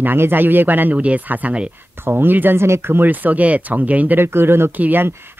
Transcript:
신앙의 자유에 관한 우리의 사상을 통일전선의 그물 속에 종교인들을 끌어놓기 위한.